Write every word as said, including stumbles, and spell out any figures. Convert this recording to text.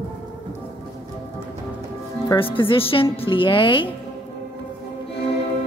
First position, plie.